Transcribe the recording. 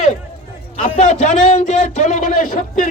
আপনারা জানেন যে জনগণের শক্তির।